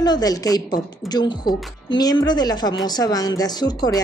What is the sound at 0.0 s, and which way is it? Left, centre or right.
Speech, centre.